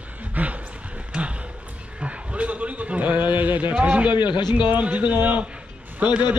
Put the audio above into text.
돌리고 돌리고 돌리고. 야야야야, 자신감이야, 자신감, 기승아. 자.